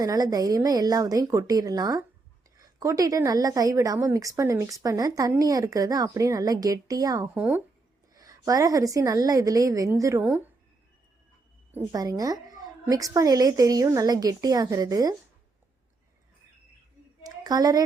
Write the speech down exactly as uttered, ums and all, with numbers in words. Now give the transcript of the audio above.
அதனால் தைரியமாக எல்லா விதையும் கொட்டிடலாம். கொட்டிட்டு நல்லா கைவிடாமல் மிக்ஸ் பண்ண மிக்ஸ் பண்ண தண்ணியாக இருக்கிறது அப்படியே நல்லா கெட்டியாக ஆகும். வரகரிசி நல்லா இதிலே வெந்துடும். பாருங்கள், மிக்ஸ் பண்ணையிலே தெரியும் நல்லா கெட்டியாகிறது. கலரே.